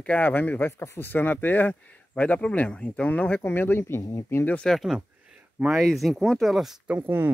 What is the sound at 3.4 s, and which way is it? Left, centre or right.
Speech, left.